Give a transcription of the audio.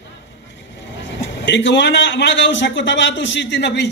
Ikamuana magaw sa Cotabato City na.